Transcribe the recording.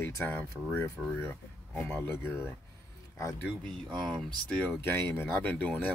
Time for real, for real, on my little girl. I do be still gaming. I've been doing that.